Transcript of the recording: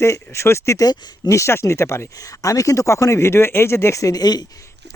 স্বস্তিতে নিঃশ্বাস নিতে পারে। আমি কিন্তু কখনোই ভিডিও, এই যে দেখছেন এই।